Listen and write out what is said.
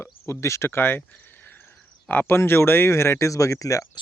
उद्दिष्ट काय? आपण जेवढ्याही व्हेरायटीज बघितल्या.